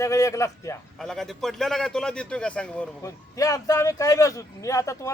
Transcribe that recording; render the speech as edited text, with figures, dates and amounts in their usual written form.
संध्याकाळी एक लागत्या. आला का ते पडलेला काय तुला देतोय का सांग बरोबर? पण ते आमचं आम्ही काय बी असू, मी आता तुम्हाला.